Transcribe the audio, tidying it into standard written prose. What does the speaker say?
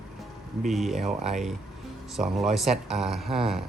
BLI 200 ZR 5